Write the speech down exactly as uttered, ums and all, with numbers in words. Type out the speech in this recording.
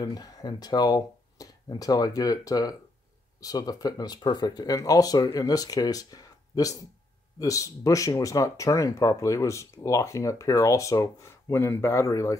And until, until I get it to, so the fitment's perfect. And also in this case, this, this bushing was not turning properly. It was locking up here also when in battery like.